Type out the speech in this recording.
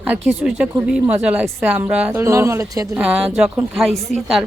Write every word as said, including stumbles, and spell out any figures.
আর খিচুড়িটা খুবই মজা লাগছে। আমরা তো যখন খাইছি তার।